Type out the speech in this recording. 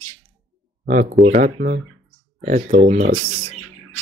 Аккуратно. Это у нас.